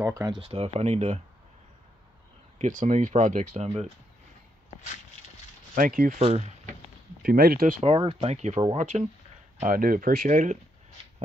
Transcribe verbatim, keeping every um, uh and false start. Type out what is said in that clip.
All kinds of stuff. I need to get some of these projects done, but thank you for, if you made it this far, thank you for watching. I do appreciate it.